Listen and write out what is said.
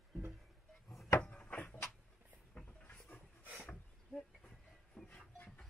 Look.